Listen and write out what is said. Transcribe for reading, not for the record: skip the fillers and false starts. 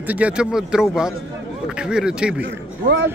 تجاتهم الدروبه والكبير تيبيع.